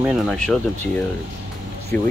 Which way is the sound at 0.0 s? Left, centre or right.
Centre.